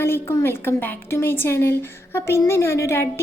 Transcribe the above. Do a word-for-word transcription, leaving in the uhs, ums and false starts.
അലൈക്കും, welcome back to my channel. അപ്പോൾ ഇന്ന് ഞാനൊരു.